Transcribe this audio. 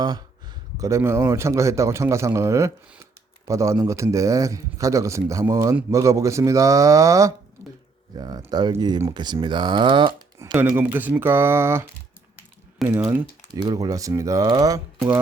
그러면 오늘 참가했다고 참가상을 받아왔는 것 같은데 가져가겠습니다. 한번 먹어보겠습니다. 자, 딸기 먹겠습니다. 어느 거 먹겠습니까? 는 이걸 골랐습니다.